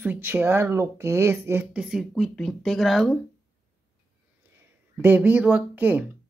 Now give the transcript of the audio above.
Switchear lo que es este circuito integrado, debido a que